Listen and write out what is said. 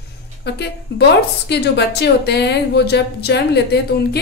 Okay, birds के जो बच्चे होते हैं वो जब जन्म लेते हैं तो उनके।